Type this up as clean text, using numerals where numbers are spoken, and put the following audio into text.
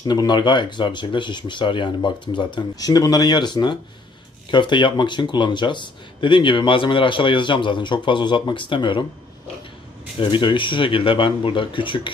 Şimdi bunlar gayet güzel bir şekilde şişmişler yani, baktım zaten. Şimdi bunların yarısını köfte yapmak için kullanacağız. Dediğim gibi malzemeleri aşağıda yazacağım zaten. Çok fazla uzatmak istemiyorum. Videoyu şu şekilde ben burada küçük